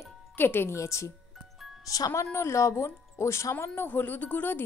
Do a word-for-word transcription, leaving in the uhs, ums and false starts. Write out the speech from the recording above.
কেটে নিয়েছি। সামান্য লবণ ও সামান্য হলুদ গুঁড়ো।